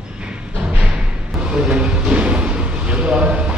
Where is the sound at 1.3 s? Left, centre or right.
Right.